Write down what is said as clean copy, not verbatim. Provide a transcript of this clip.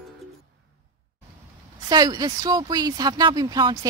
So the strawberries have now been planted.